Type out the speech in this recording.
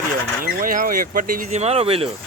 એમ હોય હાવ એક પટ્ટી બીજી મારો પેલું.